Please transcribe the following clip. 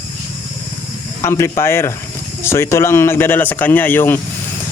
Amplifier. So ito lang nagdadala sa kanya yung